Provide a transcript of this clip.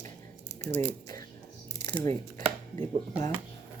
Creek, creek. Di ba?